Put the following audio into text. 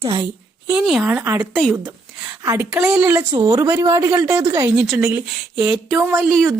ആയി. ഇനിയാണ് അടുത്ത യുദ്ധം. അടുക്കളയിലുള്ള ചോറ് പരിപാടികളുടേത് കഴിഞ്ഞിട്ടുണ്ടെങ്കിൽ ഏറ്റവും വലിയ യുദ്ധം.